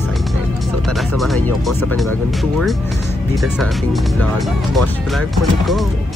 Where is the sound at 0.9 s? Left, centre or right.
Centre.